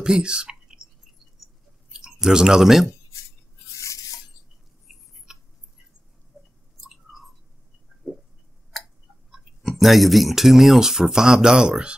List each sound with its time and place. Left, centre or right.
0.0 s speech: centre
2.0 s speech: centre
3.7 s a sound: left
6.8 s chewing: centre
7.9 s pig: centre
9.3 s speech: centre